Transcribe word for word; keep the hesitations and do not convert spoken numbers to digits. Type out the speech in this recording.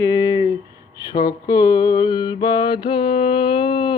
সকল বাঁধন।